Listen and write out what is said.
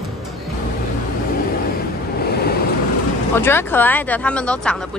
我觉得可爱的，他们都长得不。